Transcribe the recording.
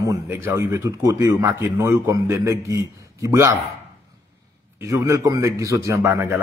Moun. Nèg sa yo rive tout kote, yo make non yo kòm de nèg ki brav. E Jovenel kòm nèg ki soti anba nan.